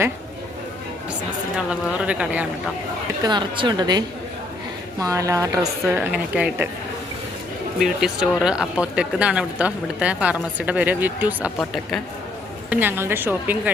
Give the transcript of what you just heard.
ക്രിസ്മസിന്റെ ഉള്ള വേറൊരു കടയാണ് കേട്ടോ. ഇതൊക്കെ നിറച്ചുണ്ട് ദേ മാല, ഡ്രസ്സ് അങ്ങനെയൊക്കെ ആയിട്ട്. ബ്യൂട്ടി സ്റ്റോറ് അപ്പോടെക്ക് എന്നാണ് ഇവിടുത്തെ ഫാർമസിയുടെ പേര്, വിറ്റൂസ് അപ്പോടെക്ക്. ഞങ്ങളുടെ ഷോപ്പിംഗ്.